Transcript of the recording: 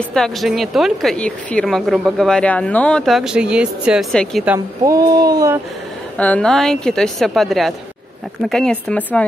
Есть также не только их фирма, грубо говоря, но также есть всякие там Polo, Nike, то есть все подряд. Так, наконец-то мы с вами